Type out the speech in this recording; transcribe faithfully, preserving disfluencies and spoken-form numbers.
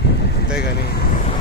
అంతేగాని.